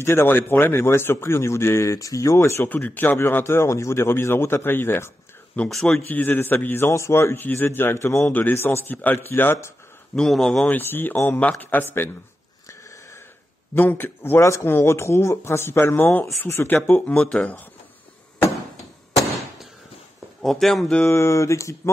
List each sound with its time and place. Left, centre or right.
0.0 s a man's voice: left
2.6 s a man's voice: left
5.5 s a man's voice: left
8.2 s a man's voice: left
10.1 s a man's voice: centre
10.7 s a man's voice: left
13.7 s a man's voice: left
20.4 s speech: centre
21.1 s speech: left